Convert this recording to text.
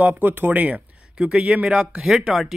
आपको थोड़े हैं, क्योंकि ये मेरा हिट आर्टिकल।